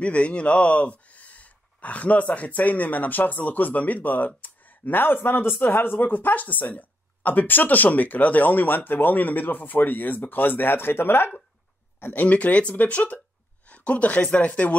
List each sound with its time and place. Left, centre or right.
0.0 s a man's voice: left
12.0 s a man's voice: left